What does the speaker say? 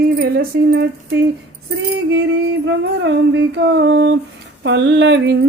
వెలసినట్టి Srigiri Bhramarambika. పల్లవిం.